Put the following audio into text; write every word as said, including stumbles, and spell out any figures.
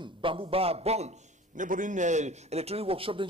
Bamboo Bar burn, neighboring uh, electronic workshop.